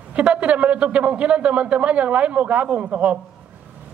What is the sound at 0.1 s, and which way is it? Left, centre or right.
A man's voice, right.